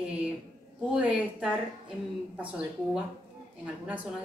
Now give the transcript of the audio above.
Pude estar en Paso de Cuba, en algunas zonas.